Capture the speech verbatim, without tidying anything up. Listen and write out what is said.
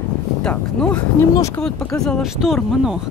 Так, ну, немножко вот показала шторм, но.